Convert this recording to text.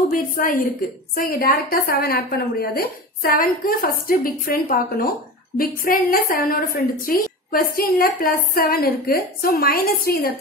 Beads தான் இருக்கு. So இங்க டைரக்டா 7 ஆட் பண்ண முடியாது. 7க்கு first big friend பார்க்கணும். பிக் ஃப்ரெண்ட்ல 7ஓட ஃப்ரெண்ட் 3, கொஸ்டின்ல பிளஸ் 7 இருக்கு. ஸோ -3 இந்த இடத்துல.